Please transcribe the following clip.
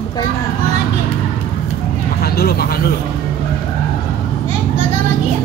Bukain. Lagi. Makan dulu, makan dulu. Gak ada lagi ya?